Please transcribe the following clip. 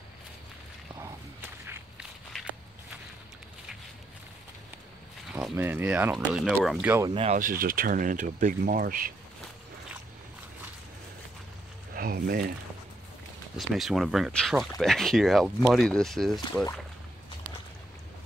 Oh man, yeah, I don't really know where I'm going now. This is just turning into a big marsh. Oh man, this makes me want to bring a truck back here, how muddy this is, but.